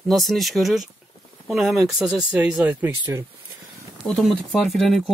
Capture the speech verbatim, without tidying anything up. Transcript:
Nasıl iş görür? Bunu hemen kısaca size izah etmek istiyorum. Otomatik far freni.